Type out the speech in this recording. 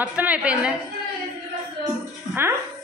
మొత్తం అయిపోయిందా?